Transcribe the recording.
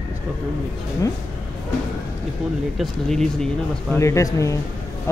इसका फ़ोन भी अच्छा है। ये phone latest release नहीं है ना, बस लेटेस्ट नहीं है।